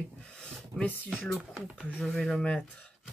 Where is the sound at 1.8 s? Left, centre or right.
Left.